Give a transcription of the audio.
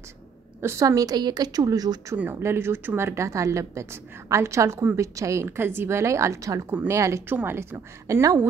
እሷም የጠየቀችው ልጆቹን ነው። ለልጆቹ መርዳት አለበት። አልቻልኩም ብቻዬን፣ ከዚህ በላይ አልቻልኩም ነው ያለችው ማለት ነው እና።